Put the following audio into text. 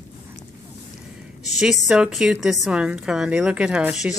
She's so cute, this one, Condi. Look at her. She's